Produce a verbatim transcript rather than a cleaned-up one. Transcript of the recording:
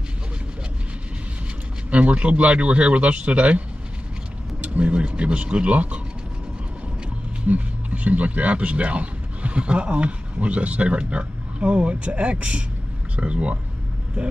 And we're so glad you were here with us today. Maybe give us good luck. Hmm. It seems like the app is down. Uh-oh. What does that say right there? Oh, it's an X. It says what? The